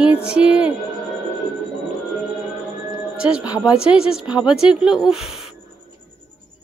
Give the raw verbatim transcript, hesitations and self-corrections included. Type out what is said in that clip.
বানিয়েছে, জাস্ট ভাবা যায়, জাস্ট ভাবা যায় এগুলো, উফ।